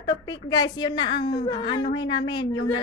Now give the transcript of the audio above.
To pick, guys. Yun na ang anuhin namin. Yung.